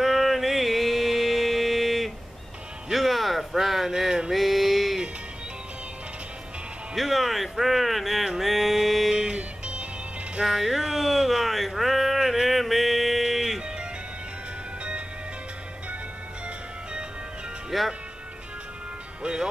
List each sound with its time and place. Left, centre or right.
0.0 s music: centre
4.4 s a sound: centre
7.0 s speech: centre
8.4 s music: centre
9.3 s music: right
10.4 s a sound: centre
14.8 s music: right
17.6 s music: centre
19.2 s music: centre